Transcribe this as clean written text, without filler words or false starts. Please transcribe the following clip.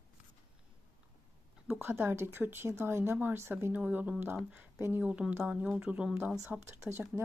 Bu kaderde kötüye dair ne varsa beni yolumdan, yolculuğumdan saptırtacak ne